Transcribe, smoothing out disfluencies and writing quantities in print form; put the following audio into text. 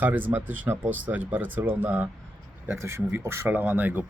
Charyzmatyczna postać, Barcelona, jak to się mówi, oszalała na jego